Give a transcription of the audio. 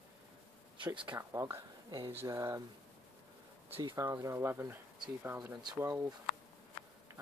Trix catalogue is 2011-2012.